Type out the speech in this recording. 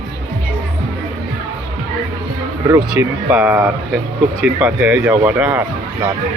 ลูกชิ้นปลาแท้ลูกชิ้นปลาแท้เยาวราชร้านนี้